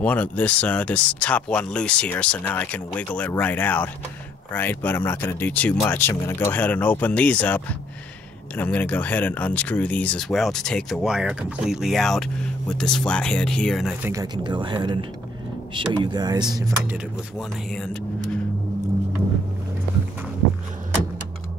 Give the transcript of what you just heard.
One of this top one loose here, so now I can wiggle it right out, right? But I'm not going to do too much. I'm going to go ahead and open these up, and I'm going to go ahead and unscrew these as well to take the wire completely out with this flathead here. And I think I can go ahead and show you guys if I did it with one hand.